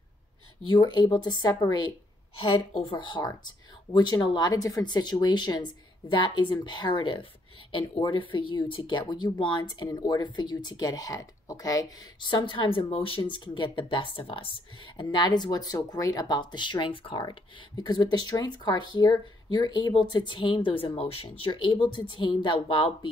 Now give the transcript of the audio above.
You're able to separate head over heart, which in a lot of different situations, that is imperative in order for you to get what you want and in order for you to get ahead, okay? Sometimes emotions can get the best of us. And that is what's so great about the Strength card, because with the Strength card here, you're able to tame those emotions. You're able to tame that wild beast.